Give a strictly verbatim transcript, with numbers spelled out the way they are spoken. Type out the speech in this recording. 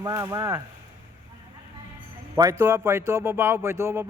มามา ปล่อยตัวปล่อยตัวเบาๆปล่อยตัวเบา